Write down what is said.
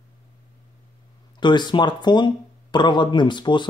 То есть смартфон проводным способом.